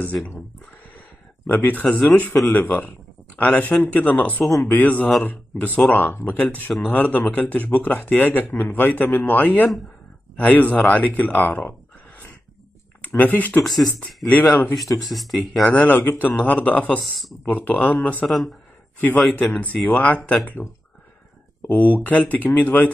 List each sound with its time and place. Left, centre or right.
1.5 s speech: left
13.0 s speech: left
13.7 s speech: centre
14.2 s speech: left
15.0 s speech: centre
15.6 s speech: left
18.2 s speech: centre
18.9 s speech: left
21.6 s speech: left